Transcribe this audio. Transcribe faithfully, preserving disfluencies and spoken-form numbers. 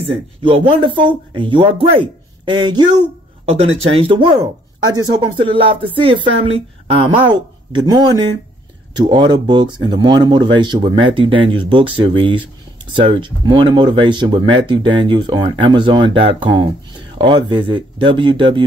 You are wonderful and you are great. And you are gonna change the world. I just hope I'm still alive to see it, family. I'm out. Good morning. To order books in the Morning Motivation with Matthew Daniels book series, search Morning Motivation with Matthew Daniels on Amazon dot com or visit w w